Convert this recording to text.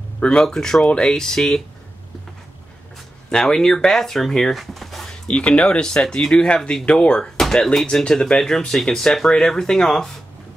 Remote controlled AC. Now in your bathroom here, you can notice that you do have the door that leads into the bedroom, so you can separate everything off.